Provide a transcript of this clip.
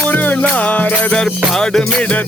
குரு நாரதர் பாடுமிட.